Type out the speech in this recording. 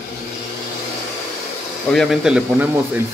Obviamente le ponemos el